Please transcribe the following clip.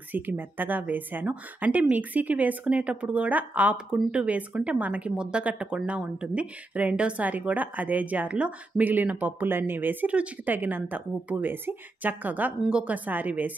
మిక్సీకి మెత్తగా వేశాను. అంటే మిక్సీకి వేసుకునేటప్పుడు కూడా ఆపుకుంటూ వేసుకుంటే మనకి ముద్ద కట్టకుండా ఉంటుంది. రెండోసారి కూడా అదే జార్లో మిగిలిన పప్పులన్నీ వేసి రుచికి తగినంత ఉప్పు వేసి చక్కగా ఇంకొకసారి వేసి.